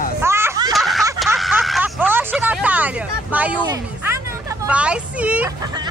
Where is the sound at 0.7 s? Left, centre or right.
Centre.